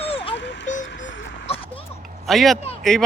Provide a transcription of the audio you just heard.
আয়াত, এই।